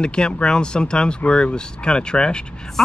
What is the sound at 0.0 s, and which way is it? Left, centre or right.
Speech, left.